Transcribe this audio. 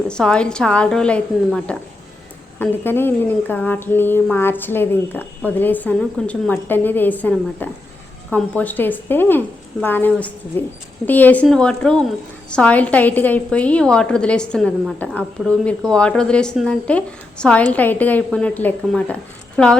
Soil చాలా రోజులు అవుతుంది అన్నమాట. అందుకని నేను ఇంకా వాటిని మార్చలేదు, ఇంకా వదిలేసాను. కొంచెం మట్టి అనేది వేసాను అనమాట. కంపోస్ట్ వేస్తే బాగానే వస్తుంది. అంటే వేసిన వాటరు సాయిల్ టైట్గా అయిపోయి వాటర్ వదిలేస్తుంది అనమాట. అప్పుడు మీకు వాటర్ వదిలేస్తుందంటే సాయిల్ టైట్గా అయిపోయినట్టు లెక్క అన్నమాట. ఫ్లవర్.